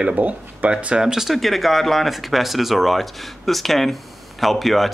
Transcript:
But just to get a guideline if the capacitor's all right, this can help you out.